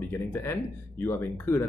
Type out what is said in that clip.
Beginning to end, you have incurred an